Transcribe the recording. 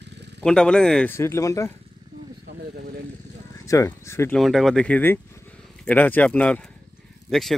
কোনটা বলেন সুইট লেমনটা? চল সুইট লেমনটা একবার দেখিয়ে দিই। এটা হচ্ছে আপনার দেখছেন।